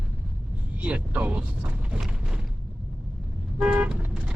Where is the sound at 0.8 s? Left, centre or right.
Right.